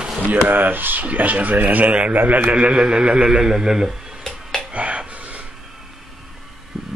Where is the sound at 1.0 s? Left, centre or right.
Right.